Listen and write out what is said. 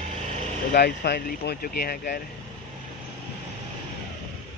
तो guys finally पहुंच चुके हैं घर।